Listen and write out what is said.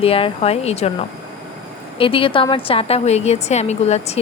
Layer হয় এই জন্য। এদিকে তো আমার চাটা হয়ে গিয়েছে, আমি গুলাচ্ছি।